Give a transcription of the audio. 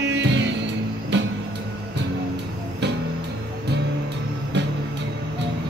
(no speech)